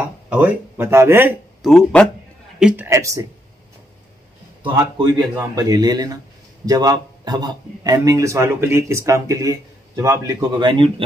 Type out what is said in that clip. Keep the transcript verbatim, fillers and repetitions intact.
ओए बता बे तू बत, इस टाइप से। तो आप कोई भी एग्जाम्पल ये ले लेना। जब आप अब एम इंग्लिश वालों के लिए किस काम के लिए, जब आप लिखोगे when you.